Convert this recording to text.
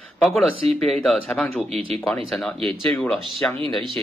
包括了 CBA 的裁判组以及管理层呢，也介入了相应的一些。